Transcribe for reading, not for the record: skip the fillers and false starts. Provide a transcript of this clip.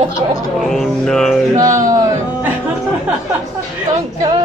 Oh no. No. Don't go.